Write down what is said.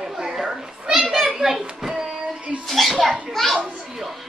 A bear, a yeti, and a seal.